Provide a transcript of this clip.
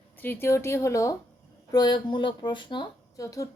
তৃতীয়টি হলো প্রয়োগমূলক প্রশ্ন। চতুর্থ।